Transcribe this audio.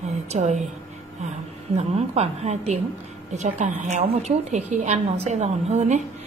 trời nắng khoảng 2 tiếng để cho cà héo một chút thì khi ăn nó sẽ giòn hơn ấy.